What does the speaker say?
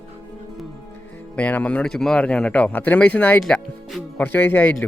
അപ്പോൾ ഞാൻ അമ്മമ്മനോട് ചുമ്മാ പറഞ്ഞാണ് കേട്ടോ. അത്രയും പൈസ ഒന്നും ആയിട്ടില്ല, കുറച്ച് പൈസ ആയിട്ടില്ല.